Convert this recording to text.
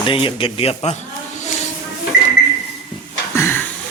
Then yung pa.